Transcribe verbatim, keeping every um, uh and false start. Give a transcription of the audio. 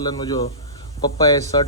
કલરનું જો પપ્પાએ શર્ટ.